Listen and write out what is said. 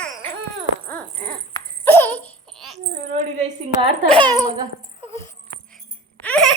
ನೋಡಿ ಗೈಸ್, ಹಿಂಗೆ ಆಡ್ತಾನೆ ನನ್ ಮಗ.